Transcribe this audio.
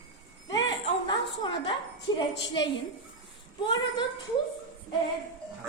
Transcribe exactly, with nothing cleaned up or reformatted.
Ve ondan sonra da kireçleyin. Bu arada tuz e,